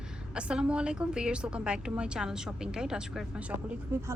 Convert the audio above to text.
আসসালামু আলাইকুম viewers, welcome back to my channel Shopping Guide. আশা করি আপনারা সকলেই খুবই ভালো।